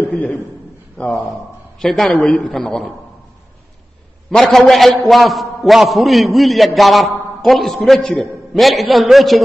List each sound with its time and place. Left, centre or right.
0.1 s a man's voice: centre
4.3 s a man's voice: centre